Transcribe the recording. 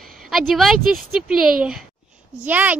Одевайтесь теплее. Я